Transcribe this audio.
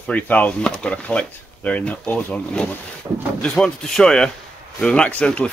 3,000 that I've got to collect. They're in the ozone at the moment. I just wanted to show you, there was an accidental